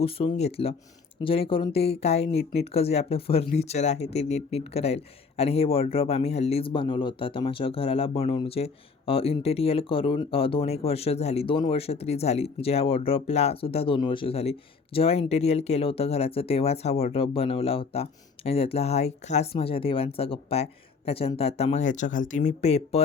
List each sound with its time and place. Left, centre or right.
0.0 s speech: left